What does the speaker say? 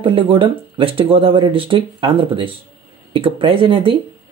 Palligudem, west Godavari district, Andhra Pradesh. ఇక price అనేది